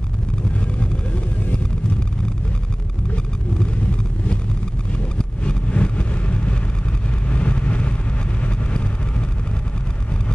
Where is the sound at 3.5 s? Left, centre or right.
Left.